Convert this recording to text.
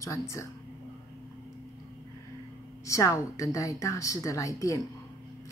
转着。下午等待大师的来电。